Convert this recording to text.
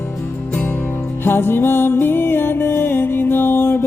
하지만 미안해. 니 널.